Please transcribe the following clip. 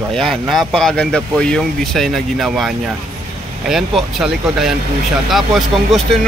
So ayan, napakaganda po yung design na ginawa niya. Ayan po, sa likod, ayan po siya. Tapos kung gusto